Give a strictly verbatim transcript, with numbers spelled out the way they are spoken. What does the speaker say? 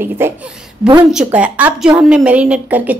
तरीके से भून चुका है। अब जो हमने मैरिनेट करके।